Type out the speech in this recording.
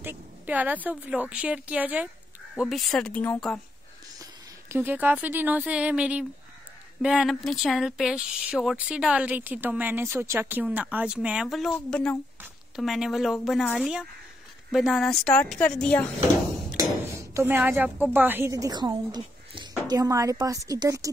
एक प्यारा सा व्लॉग शेयर किया जाए, वो भी सर्दियों का, क्योंकि काफ़ी दिनों से मेरी बहन अपने चैनल पे शॉर्ट्स ही डाल रही थी, तो मैंने सोचा क्यों ना आज मैं व्लॉग बनाऊं। तो मैंने व्लॉग बना लिया, बनाना स्टार्ट कर दिया। तो मैं आज आपको बाहर दिखाऊंगी कि हमारे पास इधर की।